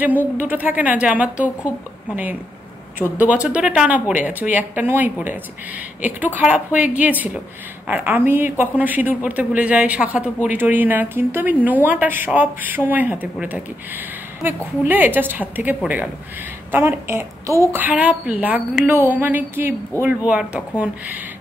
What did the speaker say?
যে মুখ দুটো থাকে না, যে আমার তো খুব মানে 14 বছর ধরে টানা পড়ে আছে, ওই একটা নোয়াই পড়ে আছে, একটু খারাপ হয়ে গিয়েছিল। আর আমি কখনো সিঁদুর পরতে ভুলে যাই, শাখা তো পরি টরি না, কিন্তু আমি নোয়াটা সব সময় হাতে পরে থাকি। তবে খুলে জাস্ট হাত থেকে পড়ে গেল, তো আমার এত খারাপ লাগলো, মানে কি বলবো আর তখন।